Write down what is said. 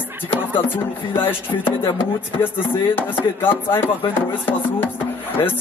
Die Kraft dazu, vielleicht fehlt dir der Mut, wirst es sehen, es geht ganz einfach, wenn du es versuchst. Es